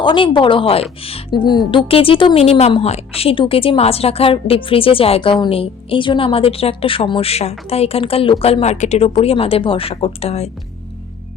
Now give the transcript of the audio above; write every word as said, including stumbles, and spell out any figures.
অনেক বড় হয়, দু কেজি তো মিনিমাম হয়। সেই দু কেজি মাছ রাখার ডিপ ফ্রিজে জায়গাও নেই। এই জন্য আমাদের এটা একটা সমস্যা। তাই এখানকার লোকাল মার্কেটের ওপরই আমাদের ভরসা করতে হয়।